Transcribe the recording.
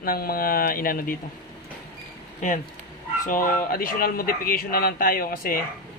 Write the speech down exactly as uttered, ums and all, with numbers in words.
Ng mga inano dito. Ayan. So, additional modification na lang tayo kasi.